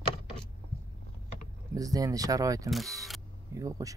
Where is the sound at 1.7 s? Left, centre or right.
Centre.